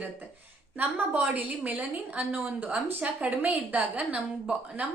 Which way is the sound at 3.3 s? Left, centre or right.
Right.